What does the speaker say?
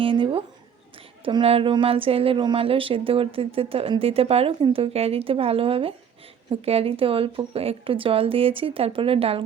নিয়ে নেব। তোমরা রুমাল চাইলে রুমালেও সেদ্ধ করতে দিতে পারো, কিন্তু ক্যারিতে ভালো হবে। তো ক্যারিতে অল্প একটু জল দিয়েছি, তারপরে ডাল।